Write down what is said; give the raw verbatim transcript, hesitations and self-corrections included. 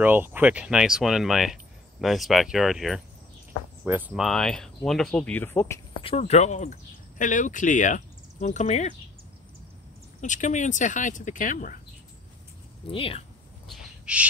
Real quick, nice one in my nice backyard here with my wonderful, beautiful cat dog. Hello, Clea. Wanna come here? Why don't you come here and say hi to the camera? Yeah.